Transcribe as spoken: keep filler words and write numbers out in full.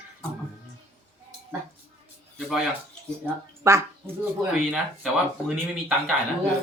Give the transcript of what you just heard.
เรียบร้อยยัง แล้ว ไป มึงคือพูด ฟรีนะ แต่ว่ามื้อนี้ไม่มีตังค์จ่ายนะ